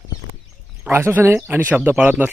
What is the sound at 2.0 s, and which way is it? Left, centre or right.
Speech, right.